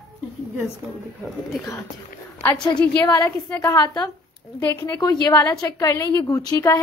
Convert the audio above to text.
Gas का वो दिखा दो। दिखाती हूँ। अच्छा जी, ये वाला किसने कहा था देखने को? ये वाला चेक कर लें, ये गुची का है।